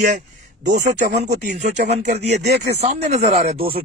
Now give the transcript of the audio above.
है, 254 को 354 कर दिए। देख ले, सामने नजर आ रहा है। 200।